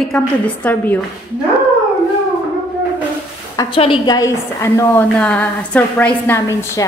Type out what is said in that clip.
We come to disturb you. No problem. Actually, guys, ano, na surprise namin siya.